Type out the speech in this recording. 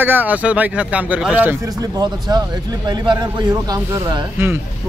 लगा असद भाई के साथ काम करके first time? Seriously बहुत अच्छा। एक्चुअली पहली बार अगर कोई हीरो काम कर रहा है। तो।